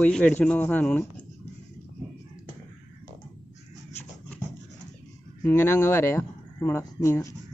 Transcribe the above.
പോയി മേടിച്ചുകൊണ്ട് വന്ന സാധനമാണ്. ഇങ്ങനെ അങ്ങ് വരയാ നമ്മളെ മീന.